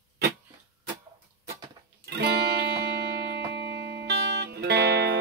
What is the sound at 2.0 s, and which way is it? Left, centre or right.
Music, right.